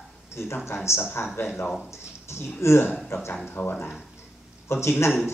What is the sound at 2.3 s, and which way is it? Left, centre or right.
Speech, left.